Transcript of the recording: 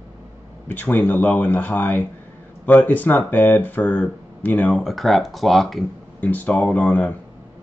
between the low and the high, but it's not bad for, you know, a crap clock installed on a